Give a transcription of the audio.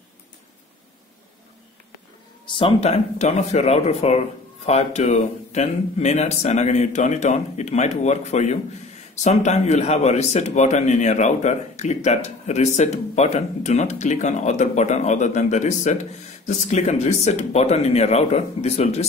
Sometime turn off your router for 5 to 10 minutes and again you turn it on. It might work for you. Sometime you will have a reset button in your router. Click that reset button. Do not click on other button other than the reset. Just click on reset button in your router. This will